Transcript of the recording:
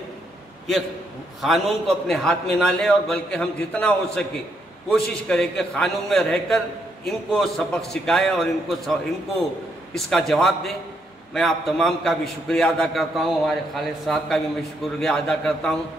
कि क़ानून को अपने हाथ में ना ले और बल्कि हम जितना हो सके कोशिश करें कि क़ानून में रहकर इनको सबक सिखाएं और इनको इसका जवाब दें। मैं आप तमाम का भी शुक्रिया अदा करता हूँ, हमारे खालिद साहब का भी मैं शुक्रिया अदा करता हूँ।